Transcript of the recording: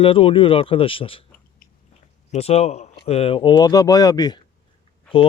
Oluyor arkadaşlar. Mesela ovada baya bir kova.